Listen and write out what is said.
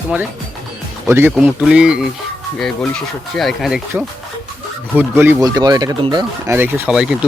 তোমাদের ওদিকে কুমোরটুলি গলি শেষ হচ্ছে, আর এখানে দেখছো ভূত গলি বলতে পারো এটাকে তোমরা। আর দেখছো সবাই কিন্তু।